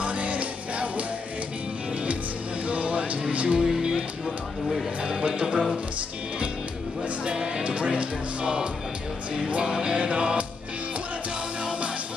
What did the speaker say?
Wanted it that way. It's in the go under you weak. You were on the way to heaven, but the road was steep. Who was there to break your fall? We are guilty, one and all. Well, I don't know much.